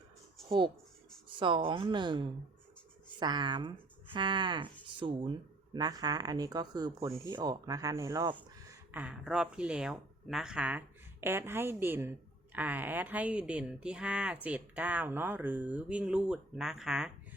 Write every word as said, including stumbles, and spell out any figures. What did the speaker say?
หก สอง หนึ่ง สาม ห้า ศูนย์ นะคะ อันนี้ก็คือผลที่ออกนะคะในรอบ อ่ารอบที่แล้วนะคะแอดให้เด่นอ่าแอดให้เด่นที่ ห้า เจ็ด เก้า เนาะหรือวิ่งลูดนะคะ